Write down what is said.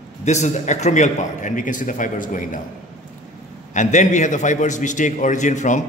This is the acromial part, and we can see the fibers going down. And then we have the fibers which take origin from